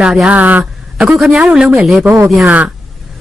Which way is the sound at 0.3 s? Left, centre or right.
Right.